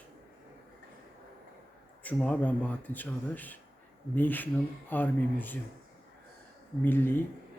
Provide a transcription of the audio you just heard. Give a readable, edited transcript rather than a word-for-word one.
Cuma, ben Bahattin Çağdaş. National Army Museum. Milli